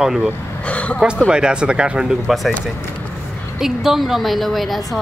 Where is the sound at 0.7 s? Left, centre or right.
Centre.